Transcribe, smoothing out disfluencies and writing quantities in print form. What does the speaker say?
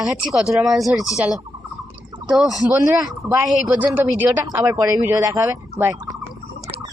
দেখাচ্ছি কতটা মাছ ধরেছি, চলো। তো বন্ধুরা বাই, এই পর্যন্ত ভিডিওটা, আবার পরের ভিডিও দেখাবে, বাই।